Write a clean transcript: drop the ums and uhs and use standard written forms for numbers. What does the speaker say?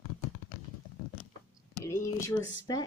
In the usual spec.